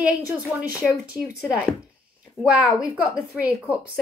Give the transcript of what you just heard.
The angels want to show to you today. Wow, we've got the Three of Cups.